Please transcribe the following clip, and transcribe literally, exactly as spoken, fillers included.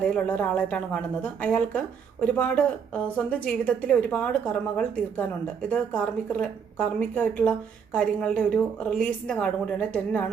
നിലയിലുള്ള ഒരാളായിട്ടാണ് കാണുന്നത്. അയാൾക്ക് ഒരുപാട് സ്വന്തം ജീവിതത്തിലെ ഒരുപാട് കർമ്മകൾ തീർക്കാനുണ്ട്. ഇത് കാർമിക കാർമികമായിട്ടുള്ള കാര്യങ്ങളുടെ ഒരു റിലീസിന്റെ കാർഡും കൂടിയാണ്. ടെന്നാണ്.